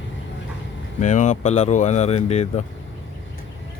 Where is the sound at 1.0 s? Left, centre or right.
Left.